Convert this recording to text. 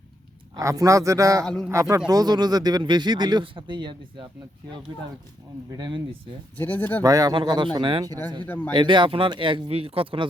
আপনার যেটা আপনার আলুর মাটিতে ডোজ অনুযায়ী দিবেন, বেশি দিলে আলুর সাথে ইয়া দিছে আপনার থিওভিট আর ভিটামিন দিছে। যেটা যেটা ভাই, আমার কথা দেন নাই, শোনেন। সেটা সেটা এটা আপনার এক বিঘ কতক্ষণ?